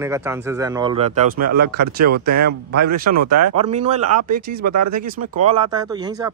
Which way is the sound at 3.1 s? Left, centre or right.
Right.